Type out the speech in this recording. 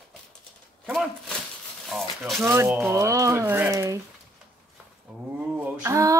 Come on. Oh, good boy. Good grip. Ooh, Ocean.